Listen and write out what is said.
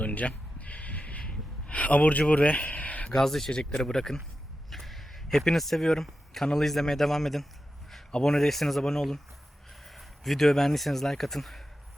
Oynayacağım. Abur cubur ve gazlı içecekleri bırakın. Hepinizi seviyorum. Kanalı izlemeye devam edin. Abone değilseniz abone olun. Videoyu beğendiyseniz like atın.